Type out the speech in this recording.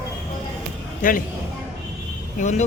ಹೇಳಿ. ಈ ಒಂದು.